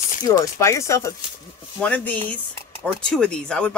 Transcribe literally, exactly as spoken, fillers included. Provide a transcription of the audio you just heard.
Yours. Buy yourself a, one of these or two of these. I would buy.